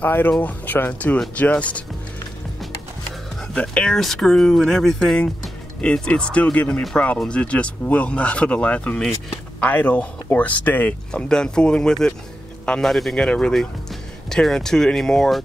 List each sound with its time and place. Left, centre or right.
0.0 s speech: left
3.5 s speech: centre
11.1 s speech: centre